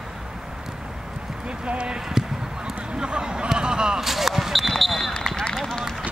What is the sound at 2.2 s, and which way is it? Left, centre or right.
Basketball bounce, centre.